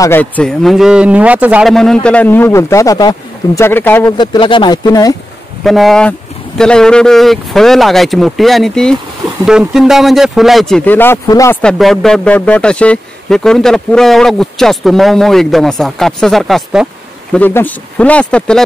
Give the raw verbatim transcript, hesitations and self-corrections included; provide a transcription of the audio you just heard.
लागायचे, म्हणजे निवाचं झाड म्हणून त्याला न्यू बोलतात. आता तुमच्याकडे काय बोलतात त्याला काय माहिती नाही, पण अं, त्याला एवढे एवढे एक फळं लागायची मोठी आणि ती दोन तीनदा म्हणजे फुलायची. त्याला फुलं असतात dot dot dot dot असे हे करून त्याला पुरा एवढा गुच्छ असतो, मऊ मऊ एकदम असा कापसासारखा असतं, म्हणजे एकदम फुलं असतात त्याला.